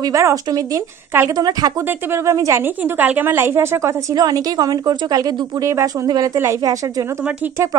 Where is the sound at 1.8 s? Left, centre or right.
Right.